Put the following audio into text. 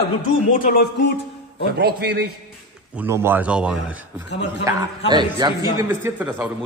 Nur du, Motor läuft gut. Verbraucht wenig. Und normal sauber halt. Kann man Hey, wir haben viel investiert für das Auto.